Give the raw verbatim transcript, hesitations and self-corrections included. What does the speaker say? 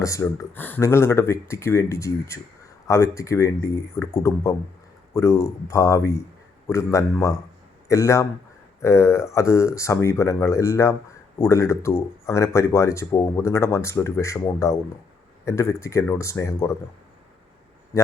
മനസ്സിലുണ്ട്. നിങ്ങൾ നിങ്ങളുടെ വ്യക്തിക്ക് വേണ്ടി ജീവിച്ചു. ആ വ്യക്തിക്ക് വേണ്ടി ഒരു കുടുംബം, ഒരു ഭാവി, ഒരു നന്മ എല്ലാം, അത് സമീപനങ്ങൾ എല്ലാം ഉടലെടുത്തു. അങ്ങനെ പരിപാലിച്ച് പോകുമ്പോൾ നിങ്ങളുടെ മനസ്സിലൊരു വിഷമം ഉണ്ടാകുന്നു. എൻ്റെ വ്യക്തിക്ക് എന്നോട് സ്നേഹം കുറഞ്ഞു.